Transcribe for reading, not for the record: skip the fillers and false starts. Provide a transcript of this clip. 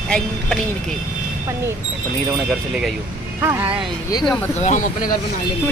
And paneer के। पनीर। पनीर अपने घर से लेके आई हो? हाँ। ये क्या मतलब है, हम अपने घर बना लेंगे।